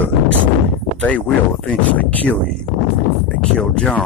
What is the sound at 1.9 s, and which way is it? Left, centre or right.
Speech, left.